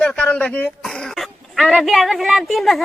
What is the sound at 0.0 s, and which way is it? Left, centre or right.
Speech, centre.